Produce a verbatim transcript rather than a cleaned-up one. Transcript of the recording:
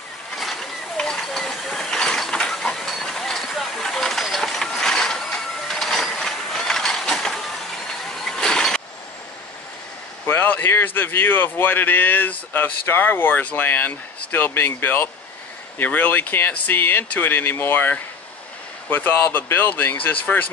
Well, here's the view of what it is of Star Wars Land still being built. You really can't see into it anymore with all the buildings. This first